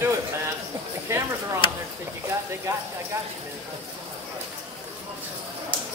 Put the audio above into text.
Do it, man. The cameras are on there. I got you, man.